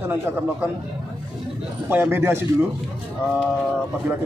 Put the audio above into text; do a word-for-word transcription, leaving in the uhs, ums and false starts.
Nanti akan melakukan upaya mediasi dulu, uh, apabila.